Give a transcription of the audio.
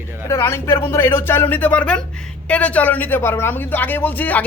এটা running pair বন্ধুরা, এটাও চাইলেও নিতে পারবেন, এটা চাইলেও নিতে পারবেন। আমি কিন্তু আগে বলছি, আগে।